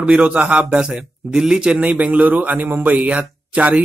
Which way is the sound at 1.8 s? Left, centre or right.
Right.